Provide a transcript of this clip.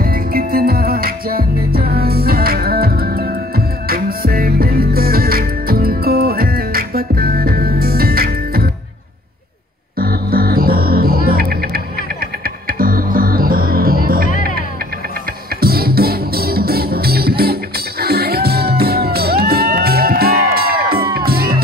कितना जाने जाना, तुमसे मिलकर तुमको है बताना।